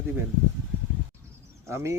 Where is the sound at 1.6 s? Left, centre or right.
Right.